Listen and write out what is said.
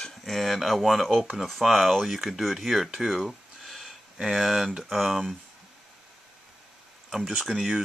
And I want to open a file. You can do it here too. And I'm just going to use